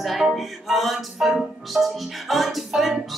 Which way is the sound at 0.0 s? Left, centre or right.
Centre.